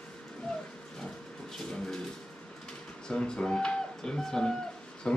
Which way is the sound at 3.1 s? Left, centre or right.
Centre.